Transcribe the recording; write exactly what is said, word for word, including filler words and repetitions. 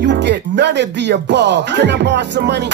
You get none of the above. Can I borrow some money?